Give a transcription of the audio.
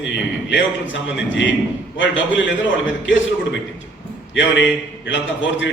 లేఅవుట్లకు సంబంధించి వాళ్ళు డబ్బులు లేదని వాళ్ళ మీద కేసులు కూడా పెట్టించారు. ఏమని, వీళ్ళంతా ఫోర్జరీ.